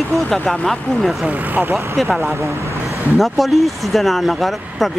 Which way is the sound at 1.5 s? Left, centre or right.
Right.